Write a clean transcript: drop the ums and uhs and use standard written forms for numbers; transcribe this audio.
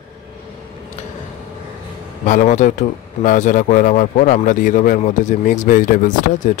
ভালো মতো একটু নাড়াচাড়া করে নেওয়ার পর আমরা দিয়ে দেবো এর মধ্যে যে মিক্স ভেজিটেবলসটা, যেটা।